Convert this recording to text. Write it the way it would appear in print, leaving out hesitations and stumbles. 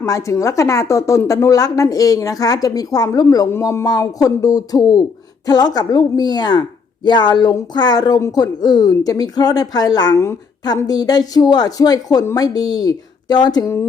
หมายถึงลัคนาตัวตนตนุลักษณ์นั่นเองนะคะ จะมีความลุ่มหลงมัวเมาคนดูถูก ทะเลาะกับลูกเมีย อย่าหลงคารมคนอื่น จะมีเคราะห์ในภายหลังทำดีได้ชั่วช่วยคนไม่ดีจนถึง